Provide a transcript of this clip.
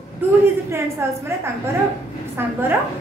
Two his friends house ମାନେ ତାଙ୍କର ସାଙ୍ଗର।